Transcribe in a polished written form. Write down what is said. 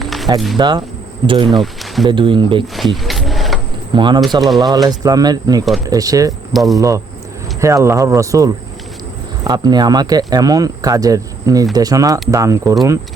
একদা জৈনক বেদুইন ব্যক্তি মহানবী সাল্লাল্লাহু আলাইহি ইসলামের নিকট এসে বলল, হে আল্লাহর রসুল, আপনি আমাকে এমন কাজের নির্দেশনা দান করুন।